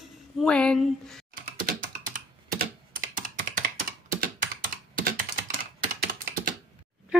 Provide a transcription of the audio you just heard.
When?